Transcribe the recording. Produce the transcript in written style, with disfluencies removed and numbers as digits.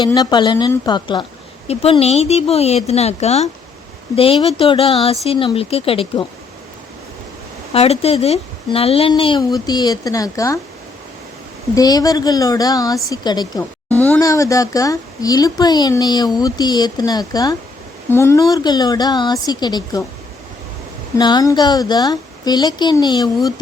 என்ன பலனுன்னு பார்க்கலாம். இப்போ நெய் தீபம் ஏற்றுனாக்கா தெய்வத்தோட ஆசி நம்மளுக்கு கிடைக்கும். அடுத்தது நல்லெண்ணெயை ஊற்றி ஏற்றுனாக்கா தேவர்களோட ஆசி கிடைக்கும். மூணாவதாக்கா இலுப்ப எண்ணெயை ஊற்றி ஏற்றுனாக்கா முன்னோர்களோட ஆசி கிடைக்கும். நான்காவதா விளக்கெண்ணெயை ஊற்றி.